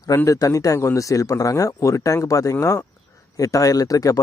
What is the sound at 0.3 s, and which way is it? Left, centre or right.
Speech, left.